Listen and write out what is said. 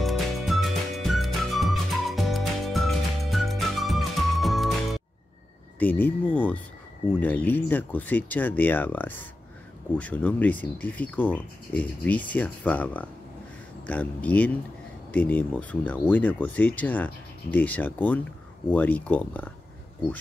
Tenemos una linda cosecha de habas, cuyo nombre científico es Vicia faba. También tenemos una buena cosecha de yacón huaricoma, cuyo